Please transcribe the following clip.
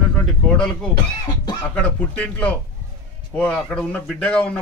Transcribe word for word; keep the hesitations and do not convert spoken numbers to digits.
కోడలకు అక్కడ పుట్టింట్లో అక్కడ ఉన్న బిడ్డగా ఉన్న.